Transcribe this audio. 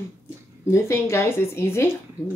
Do you think, guys, it's easy?